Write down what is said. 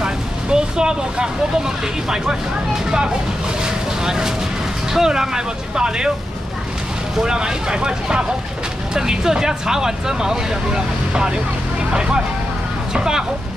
来，无沙无壳，我阁问者100块，100块。来，个人爱无100了，无人爱100块，100块。等于做这茶碗蒸嘛好食，无人爱100了，100块，100块。